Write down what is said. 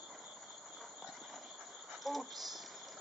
Oops.